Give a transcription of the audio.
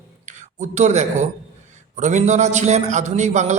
উত্তর দেখো, রবীন্দ্রনাথ ছিলেন আধুনিক বাংলা।